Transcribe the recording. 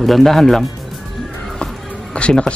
Dandahan lang. Kasi.